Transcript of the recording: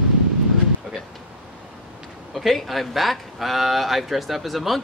Okay. Okay, I'm back. I've dressed up as a monk.